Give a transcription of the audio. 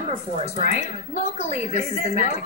Number for us, right? Locally, this is the magic.